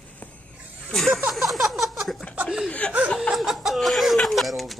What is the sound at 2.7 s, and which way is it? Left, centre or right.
Speech, left.